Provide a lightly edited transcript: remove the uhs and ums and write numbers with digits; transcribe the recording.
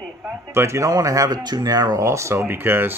But you don't want to have it too narrow also, because